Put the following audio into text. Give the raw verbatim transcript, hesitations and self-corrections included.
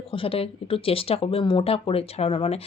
খোসাটা একটু চেষ্টা করবে মোটা করে ছাড়ানো, মানে।